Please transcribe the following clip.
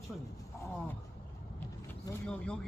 천천히. 아, 여기.